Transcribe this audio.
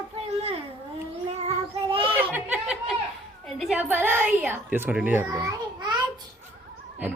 ఎండు చేపలు అయ్యా. తీసుకుని రెండు చేపలు.